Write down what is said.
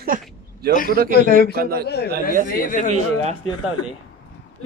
Yo creo que cuando al día siguiente que llegaste yo te hablé.